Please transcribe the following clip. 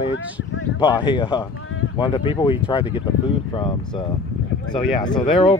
By one of the people we tried to get the food from. So yeah, so they're over.